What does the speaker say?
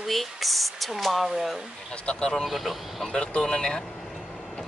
Weeks tomorrow. Hasta karon gud. Number 2 na niya.